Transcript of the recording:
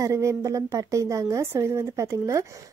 கருவேம்பலம் பட்டை தாங்க. ஸோ இது வந்து பார்த்திங்கன்னா